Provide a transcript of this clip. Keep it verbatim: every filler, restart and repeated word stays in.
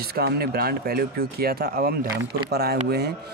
जिसका हमने ब्रांड पहले उपयोग किया था। अब हम धर्मपुर पर आए हुए हैं।